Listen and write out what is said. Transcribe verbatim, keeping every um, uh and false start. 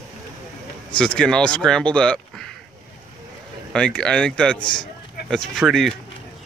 So it's getting all scrambled up. I think I think that's that's pretty.